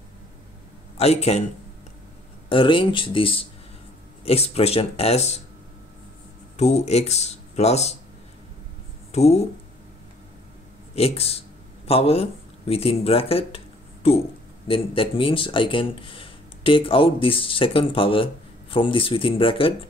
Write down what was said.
I can arrange this expression as 2x plus 2x power within bracket 2. Then that means I can take out this second power from this within bracket.